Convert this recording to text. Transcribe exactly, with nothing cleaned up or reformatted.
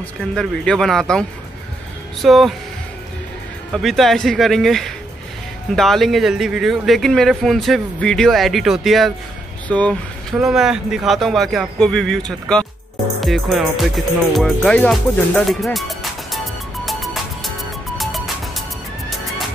उसके अंदर वीडियो बनाता हूँ। सो, अभी तो ऐसे ही करेंगे, डालेंगे जल्दी वीडियो, लेकिन मेरे फ़ोन से वीडियो एडिट होती है। सो, चलो मैं दिखाता हूँ बाकी आपको भी व्यू छत का। देखो यहाँ पे कितना हुआ है गाइस, आपको झंडा दिख रहा है।